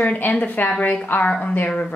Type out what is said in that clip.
And the fabric are on their reverse.